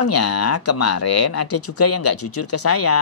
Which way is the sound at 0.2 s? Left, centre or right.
Left.